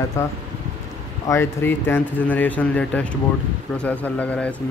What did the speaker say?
था। i3 10th generation latest board processor लग रहा है इसमें।